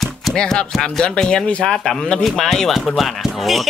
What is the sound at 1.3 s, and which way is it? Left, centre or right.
Speech, left.